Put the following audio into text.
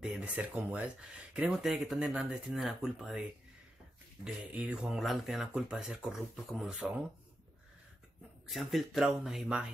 De ser como es. ¿Creen ustedes que Tony Hernández tiene la culpa y Juan Orlando tiene la culpa de ser corruptos como lo son? Se han filtrado unas imágenes.